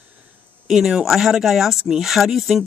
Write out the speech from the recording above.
You know, I had a guy ask me, how do you think